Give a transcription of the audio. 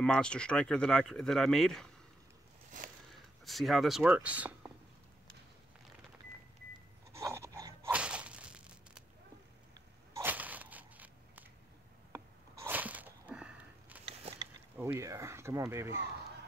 Monster Striker that I made. Let's see how this works. Oh yeah, come on, baby.